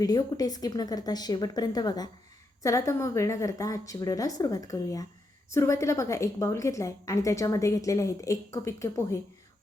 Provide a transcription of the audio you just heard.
Video कुठे skip न करता शेवटपर्यंत बघा. चला तर मग वेळ न करता आजच्या व्हिडिओला सुरुवात करूया. सुरुवातीला बघा, एक बाउल घेतला आहे आणि त्याच्यामध्ये घेतलेले आहेत 1 कप इतके पोहे.